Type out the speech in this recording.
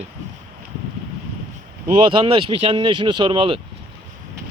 Bu vatandaş bir kendine şunu sormalı.